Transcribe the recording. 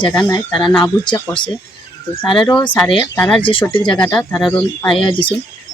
জায়গা নাই, তারা না বুঝিয়া করছে। তো তারারও সারে তারার যে সঠিক জায়গাটা তারারও আয়া দিছেন।